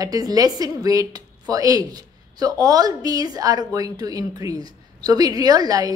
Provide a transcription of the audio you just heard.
That is less in weight for age. So all these are going to increase. So we realize